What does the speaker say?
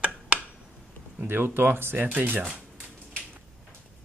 Deu o torque certo aí já.